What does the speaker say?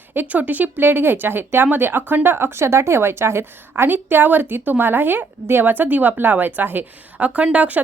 एक छोटीशी प्लेट घ्यायची आहे, त्यामध्ये अखंड अक्षदा ठेवायच्या आहेत आणि त्यावरती तुम्हाला हे देवाचा दिवा लावायचा आहे. अखंड.